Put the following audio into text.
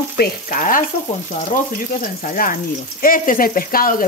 Pescadazo con su arroz, su yuca, su ensalada, amigos. Este es el pescado que